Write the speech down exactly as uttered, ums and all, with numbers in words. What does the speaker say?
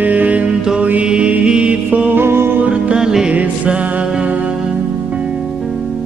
Y fortaleza.